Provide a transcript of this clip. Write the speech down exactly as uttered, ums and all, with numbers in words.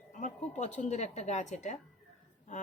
আমার খুব পছন্দের একটা গাছ এটা।